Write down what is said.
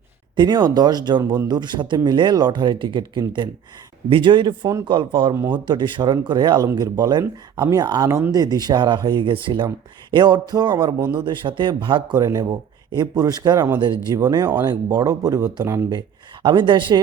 তিনিও 10 জন বন্ধুর সাথে মিলে লটারি টিকিট কিনতেন। বিজয়ীর ফোন কল পাওয়ার মুহূর্তটি স্মরণ করে আলমগীর বলেন, আমি আনন্দে দিশেহারা হয়ে গেছিলাম। এ অর্থ আমার বন্ধুদের সাথে ভাগ করে নেব। এই পুরস্কার আমাদের জীবনে অনেক বড় পরিবর্তন আনবে। আমি দেশে।